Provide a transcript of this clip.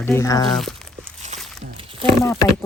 วัสดีครับ เคยมาไป